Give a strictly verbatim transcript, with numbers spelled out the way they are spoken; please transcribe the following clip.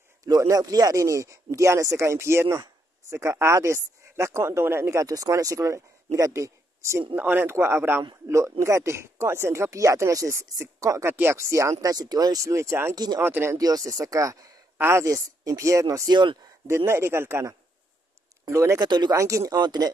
Lo na plia rini diana saka infierno saka Hades la kondo na ngate skona shiklo ngate sin ona kwa Abraham lo ngate ko sen ka pia tana se se ko ka tiak si anta se tio shlu cha angin otne Dios saka Hades, infierno, Seol de na de kalkana. Lo ne católico angin otne.